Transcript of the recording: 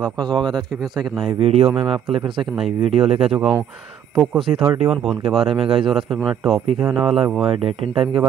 आपका स्वागत है आज के फिर से एक नए वीडियो में। मैं आपके लिए फिर से एक नई वीडियो लेकर चुका हूँ पोको C31 phone के बारे में गाइस। और आज का हमारा टॉपिक होने वाला है वो है date and time के बारे।